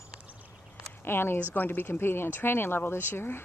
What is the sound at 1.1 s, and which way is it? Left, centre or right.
Speech, left.